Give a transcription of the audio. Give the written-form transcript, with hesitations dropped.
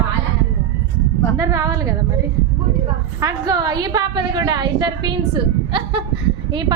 అందరు రావాలి కదా మరి. అగ్గో ఈ పాపది కూడా ఇద్దరు క్వీన్స్. ఈ.